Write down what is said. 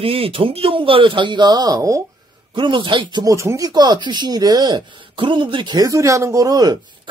전기 전문가래 자기가, 어? 그러면서 자기 뭐 전기과 출신이래. 그런 놈들이 개소리 하는 거를.